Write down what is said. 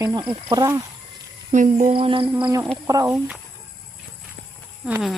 Ng okra. May bunga na naman yung okra, oh.